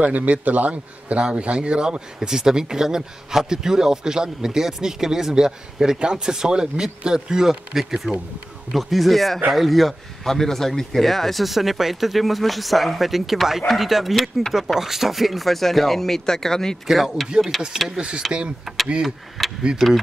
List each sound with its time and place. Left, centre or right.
0.0 s a man's voice: right; by 16.7 s centre
16.8 s a man's voice: centre
17.7 s a man's voice: centre
19.0 s a man's voice: centre